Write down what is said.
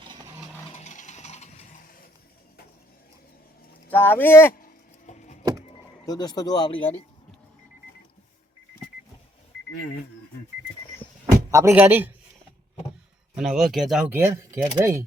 ચાવી. તો દોસ્તો, જો આપણી ગાડી. અને હવે ઘેર જાઉં, ઘેર જઈ.